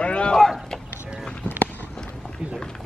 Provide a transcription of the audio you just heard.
He's there.